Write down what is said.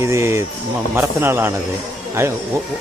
இது மரத்தினால் ஆனது.